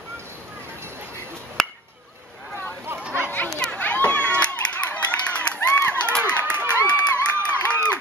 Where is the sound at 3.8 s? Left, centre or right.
Left.